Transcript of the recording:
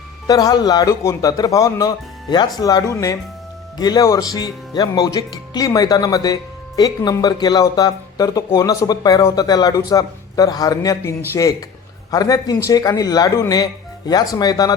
तर हा लाडू कोणता? तर भावांनो, याच लाडूने गेल्या वर्षी या मौजे किकली मैदानामध्ये एक नंबर केला होता. तर तो कोणासोबत पायरा होता त्या लाडूचा? तर हरण्या 301. हरण्या 301 आणि लाडूने याच मैदानात.